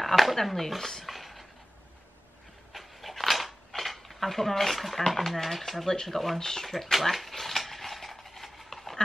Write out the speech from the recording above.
I'll put them loose. I'll put my Buscopan in there because I've literally got one strip left.